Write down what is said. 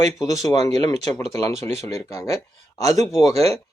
புதுசு வாங்கியில மிச்சப்படுத்தலாம்னு சொல்லியிருக்காங்க. அது போக.